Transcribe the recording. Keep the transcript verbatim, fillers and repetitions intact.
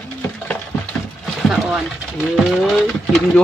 สะออน เอ้ยกินอยู่